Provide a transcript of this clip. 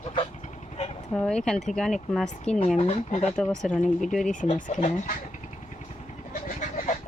তো এখান থেকে অনেক মাছ কিনি আমি, গত বছর অনেক ভিডিও দিছি মাছ কেনার।